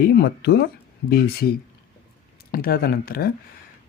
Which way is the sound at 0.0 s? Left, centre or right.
Left.